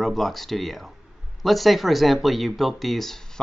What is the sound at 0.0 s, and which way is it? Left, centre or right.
Speech, centre.